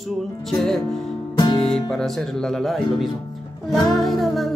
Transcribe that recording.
Un che. Y para hacer la la la y lo mismo. La, la, la.